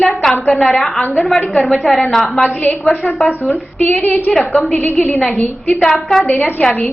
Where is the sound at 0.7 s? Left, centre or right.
Centre.